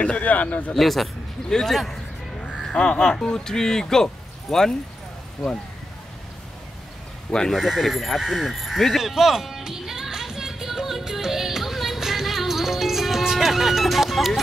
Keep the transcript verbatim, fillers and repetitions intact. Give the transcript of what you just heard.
लिउ sir. Music. Two three go. One one. One मतलब हात पनि। म्युजिक।